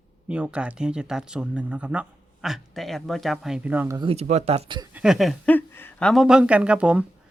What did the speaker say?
มีโอกาสที่จะตัด01เนาะครับเนาะอ่ะแต่แอดบ่จับให้พี่น้องก็คือจะบ่ตัด เอามาเบิ่งกันครับผม